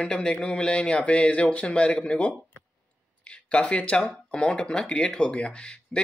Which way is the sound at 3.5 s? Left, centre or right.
Left.